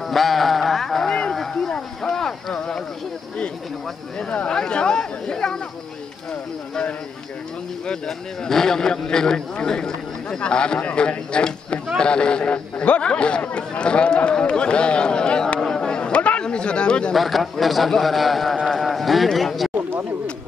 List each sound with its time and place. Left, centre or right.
0.0 s a sound: centre
4.5 s chatter: centre
8.5 s a man's voice: centre
15.7 s chatter: centre
17.1 s a man's voice: centre
19.7 s a sound: right